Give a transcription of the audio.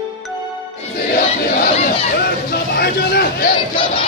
اركب عجلة.